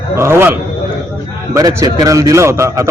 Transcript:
अहवाल बऱ्याच शेतकऱ्याला दिला होता. आता.